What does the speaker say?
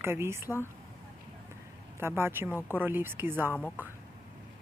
Вісла та бачимо королівський замок.